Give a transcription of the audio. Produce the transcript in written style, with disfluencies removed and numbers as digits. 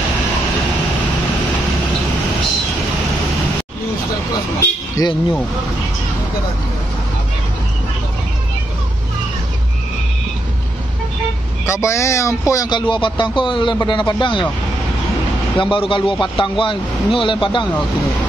New Star Plus, Bang. Iyo, new. Kabanyo yang apo yang kalua patang ko lain pado nan Padang yo? Yang baru kalua patang ko, nyo lain Padang yo kini.